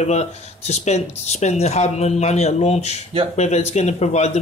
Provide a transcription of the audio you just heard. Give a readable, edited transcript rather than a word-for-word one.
Whether to spend the hard-earned money at launch, whether it's going to provide them.